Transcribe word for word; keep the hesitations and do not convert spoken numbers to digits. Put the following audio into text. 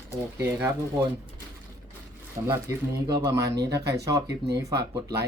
โอเคครับทุกคน สำหรับคลิปนี้ก็ประมาณนี้ถ้าใครชอบคลิปนี้ฝากกดไลค์